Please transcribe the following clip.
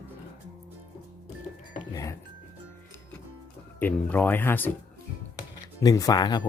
นะฮะ M150 หนึ่งฝาครับผม